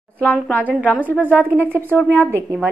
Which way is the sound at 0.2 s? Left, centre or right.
Centre.